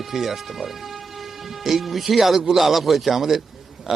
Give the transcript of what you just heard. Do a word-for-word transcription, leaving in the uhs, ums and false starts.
ফিরে আসতে পারেন। এই বিষয়ে আরেকগুলো আলাপ হয়েছে আমাদের।